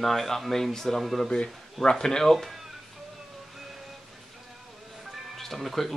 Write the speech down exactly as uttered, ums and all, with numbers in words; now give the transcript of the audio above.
Night, that means that I'm gonna be wrapping it up. Just having a quick